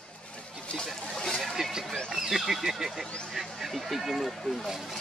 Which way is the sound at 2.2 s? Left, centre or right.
Centre.